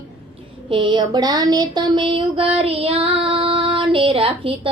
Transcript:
હે અબળાને તમે ઉગારિયા ને રાખી.